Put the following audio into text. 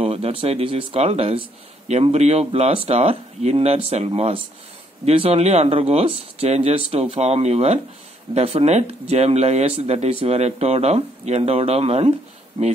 That's why this is called as embryoblast or inner cell mass. This only undergoes changes to form your definite germ layers, that is your ectoderm, endoderm and